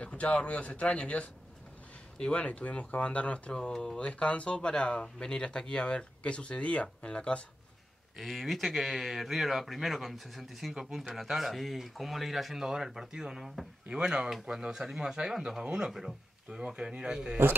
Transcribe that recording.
Escuchaba ruidos extraños y eso. Y bueno, y tuvimos que abandonar nuestro descanso para venir hasta aquí a ver qué sucedía en la casa. Y viste que River va primero con 65 puntos en la tabla. Sí, ¿cómo le irá yendo ahora el partido, no? Y bueno, cuando salimos allá iban 2-1, pero tuvimos que venir a este.